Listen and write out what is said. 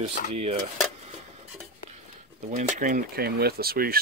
Use the windscreen that came with the Swedish